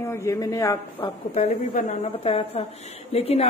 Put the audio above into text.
ये मैंने आपको पहले भी बनाना बताया था, लेकिन।